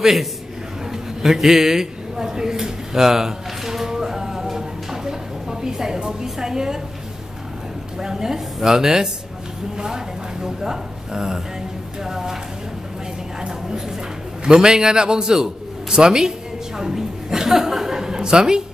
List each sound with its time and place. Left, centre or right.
0.0 s a man's voice: centre
2.2 s a sound: centre
6.2 s a woman's voice: centre
8.0 s a woman's voice: centre
13.5 s a woman's voice: centre
15.3 s a sound: centre
16.0 s chuckle: right